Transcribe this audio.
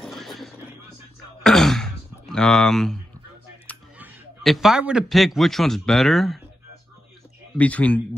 If I were to pick which one's better between